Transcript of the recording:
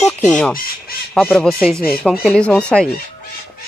Pouquinho, ó. Ó, pra vocês verem como que eles vão sair.